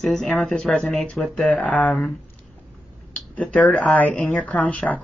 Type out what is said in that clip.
Amethyst resonates with the third eye in your crown chakra.